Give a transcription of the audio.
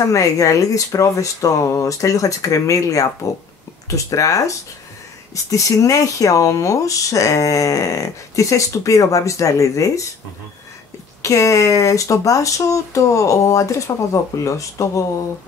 Για λίγες πρόβες στο Στέλιο Χατζικρεμμύλη από τους Τρας. Στη συνέχεια όμως τη θέση του πήρε ο Μπάμπης Δαλίδης και στον μπάσο ο Αντρέας Παπαδόπουλος. Το